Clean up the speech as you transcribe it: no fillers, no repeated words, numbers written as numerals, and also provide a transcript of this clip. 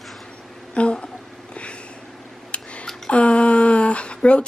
Road.